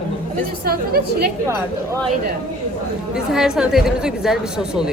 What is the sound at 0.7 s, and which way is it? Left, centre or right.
Speech, right.